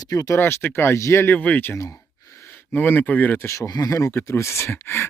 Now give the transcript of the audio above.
Півтора штика, еле витягнув. Ну ви не повірите, що в мене руки трусяться.